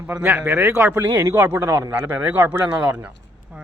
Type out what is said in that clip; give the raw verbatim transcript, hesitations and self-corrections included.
ഞാൻ പെരേ കുഴപ്പമില്ലെങ്കിൽ എനിക്ക് കുഴപ്പമില്ലെന്ന് പറഞ്ഞു. അല്ല, പെരേ കുഴപ്പമില്ല എന്നാ പറഞ്ഞ.